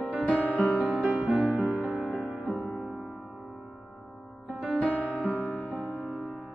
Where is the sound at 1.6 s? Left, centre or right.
Right.